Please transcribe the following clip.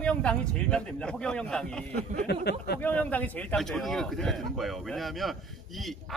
허경영당이 제일 당됩니다. 허경영당이. 허경영당이 제일 당돼요. 아니, 저는 그냥 그 생각이 드는 거예요. 왜냐하면 이.